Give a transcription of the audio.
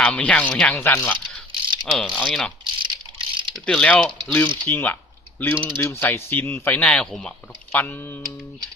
มันยังสั่นว่ะ เออ เอางี้เนาะ ตื่นแล้วลืมคิงว่ะ ลืมใส่ซินไฟหน้าผมอ่ะ ควัน